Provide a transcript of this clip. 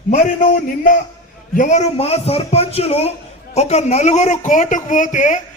మరి నువ్వు నిన్న ఎవరు మా సర్పంచులు ఒక నలుగురు కోర్టుకు పోతే